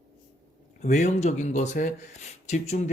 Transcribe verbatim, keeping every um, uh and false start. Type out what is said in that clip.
외형적인 것에 집중.